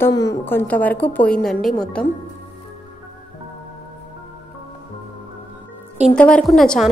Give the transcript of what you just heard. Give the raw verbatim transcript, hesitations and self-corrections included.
కొంతవరకు పోయిందండి మొత్తం. ఇంతవరకు నా ఛానల్.